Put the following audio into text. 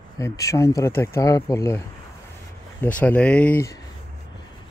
Un petit chaîne protecteur pour le soleil.